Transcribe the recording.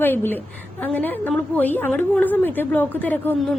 വൈബില് അങ്ങനെ നമ്മൾ പോയി. അങ്ങോട്ട് പോകുന്ന സമയത്ത് ബ്ലോക്ക് തിരക്കൊന്നും.